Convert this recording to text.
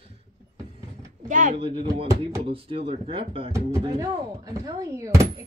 Dad. They really didn't want people to steal their crap back in the day. I know. I'm telling you.